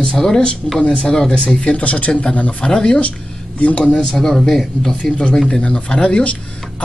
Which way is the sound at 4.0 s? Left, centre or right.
Centre.